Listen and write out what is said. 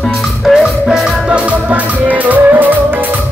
Esperando compañero.